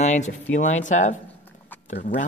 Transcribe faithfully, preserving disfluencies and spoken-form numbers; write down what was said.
Or felines have. They're round.